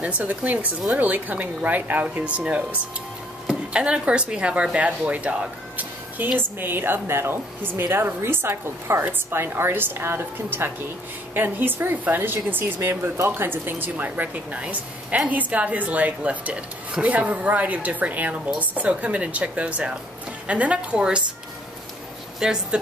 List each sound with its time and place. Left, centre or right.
0.2 s a woman's voice: right
22.4 s a woman's voice: centre